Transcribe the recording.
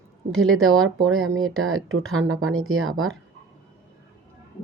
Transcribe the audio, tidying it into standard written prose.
ঢেলে দেওয়ার পরে আমি এটা একটু ঠান্ডা পানি দিয়ে আবার।